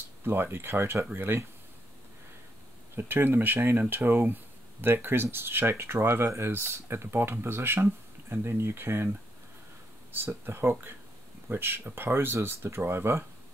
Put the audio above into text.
Lightly coat it really. So turn the machine until that crescent shaped driver is at the bottom position, and then you can sit the hook which opposes the driver.